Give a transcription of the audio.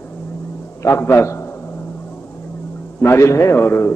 आपके पास नारियल है और।